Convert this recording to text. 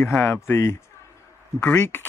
You have the Greek